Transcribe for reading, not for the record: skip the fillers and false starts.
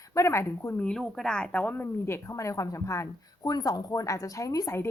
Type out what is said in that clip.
ไม่ได้หมายถึงคุณมีลูกก็ได้ แต่ว่ามันมีเด็กเข้ามาในความสัมพันธ์ คุณสองคนอาจจะใช้นิสัย